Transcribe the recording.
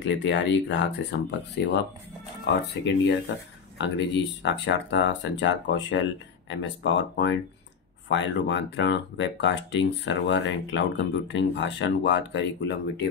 के लिए तैयारी, ग्राहक से संपर्क सेवा। और सेकेंड ईयर का अंग्रेजी साक्षरता, संचार कौशल, MS power point, file रूपांतरण, webcasting, server and cloud computing, भाषा अनुवाद, करिकुलम विटे।